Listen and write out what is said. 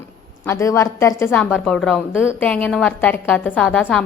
അത് വറുത്തരച്ച സാമ്പാർ പൗഡറാവും. ഇത് തേങ്ങയൊന്നും വറുത്തരക്കാത്ത സാധാ സാമ്പാർ.